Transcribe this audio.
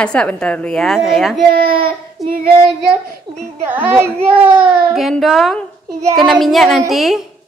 Masak bentar dulu ya, sayang. Tidak ada. Gendong, kena minyak nanti.